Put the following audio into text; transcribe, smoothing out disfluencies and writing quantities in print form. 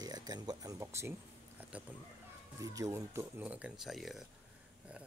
Saya akan buat unboxing ataupun video untuk menunjukkan saya.